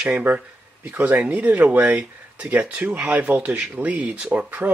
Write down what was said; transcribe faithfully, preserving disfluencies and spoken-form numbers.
Chamber because I needed a way to get two high voltage leads or probes.